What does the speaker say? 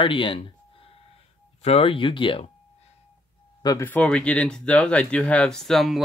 Guardian for Yu-Gi-Oh! But before we get into those, I do have some